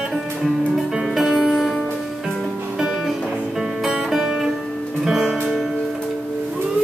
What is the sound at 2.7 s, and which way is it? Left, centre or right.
Music, centre.